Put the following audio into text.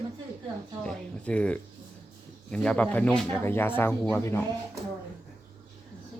มาซื้อเครื่องซอย มาซื้อน้ำยาปรับผ้านุ่มแล้วก็ยาซาหัวพี่น้อง ซอย